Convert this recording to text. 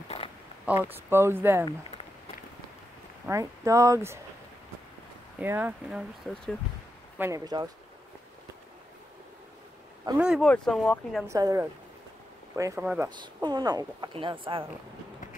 I'll expose them. Right, dogs? Yeah, you know, just those two. My neighbor's dogs. I'm really bored, so I'm walking down the side of the road, waiting for my bus. Oh, no, walking down the side of the road.